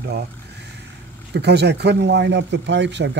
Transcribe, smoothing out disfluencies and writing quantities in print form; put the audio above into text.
Off. Because I couldn't line up the pipes, I've got